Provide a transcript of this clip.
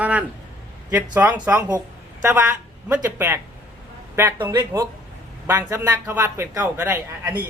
ท่านั้น 7226แต่ว่ามันจะแปลก แปลกตรงเลข6บางสำนักเขาว่าเป็น9ก็ได้อันนี้